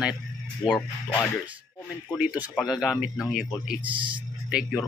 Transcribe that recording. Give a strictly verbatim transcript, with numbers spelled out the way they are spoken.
Work to others. Comment ko dito sa paggagamit ng Yakult is take your